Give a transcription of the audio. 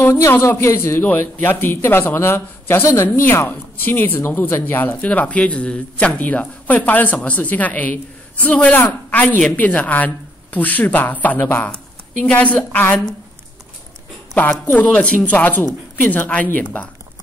说尿中的 pH 值如果比较低，代表什么呢？假设你的尿氢离子浓度增加了，就是把 pH 值降低了，会发生什么事？先看 A，是会让铵盐变成氨？不是吧？反了吧？应该是氨把过多的氢抓住，变成铵盐吧。